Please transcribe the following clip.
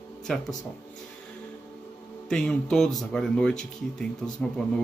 Certo, pessoal? Tenham todos, agora é noite aqui, tenham todos uma boa noite.